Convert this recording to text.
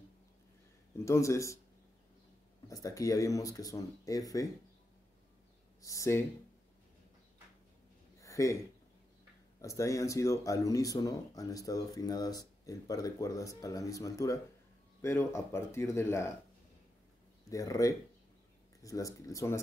Entonces, hasta aquí ya vimos que son F, C, G. Hasta ahí han sido al unísono, han estado afinadas el par de cuerdas a la misma altura, pero a partir de Re, que son las